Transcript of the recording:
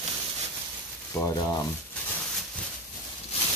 But